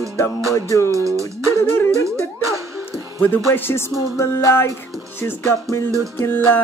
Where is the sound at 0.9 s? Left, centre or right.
Right.